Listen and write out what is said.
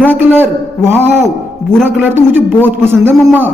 भूरा कलर, वाह भूरा कलर तो मुझे बहुत पसंद है मम्मा।